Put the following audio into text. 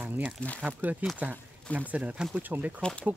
ๆเนี่ยนะครับเพื่อที่จะนำเสนอท่านผู้ชมได้ครบทุก